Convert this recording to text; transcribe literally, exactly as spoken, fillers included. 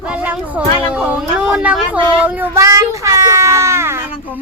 บ้านลังโขงนู่นลังโขงอยู่บ้านค่ะ บ้านลังโขง.